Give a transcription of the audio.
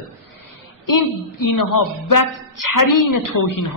این‌ها بدترین توهین.